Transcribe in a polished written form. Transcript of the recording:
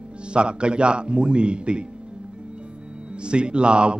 สักยมุนีติ ศิลา